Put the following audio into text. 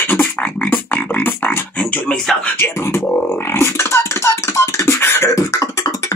Enjoy myself.